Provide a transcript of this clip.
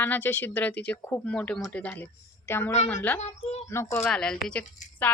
कानाचे छिद्र तिचे खूप मोठे मोठे झाले, त्यामुळं म्हणलं नको घालायला तिचे.